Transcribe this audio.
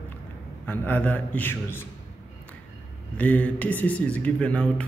and other issues. The TCC is given out.